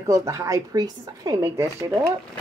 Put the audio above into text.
The High Priestess. I can't make that shit up.